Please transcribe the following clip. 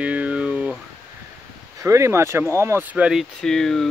Pretty much, I'm almost ready to